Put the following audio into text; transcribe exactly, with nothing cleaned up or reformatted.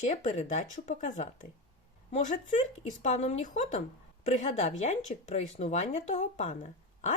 Передачу показати. Може, цирк із паном Ніхотом? Пригадав Янчик про існування того пана. А.